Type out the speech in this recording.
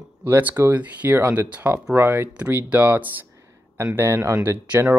Let's go here on the top right, three dots, and then on the general.